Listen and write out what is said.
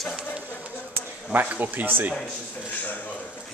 Mac or PC?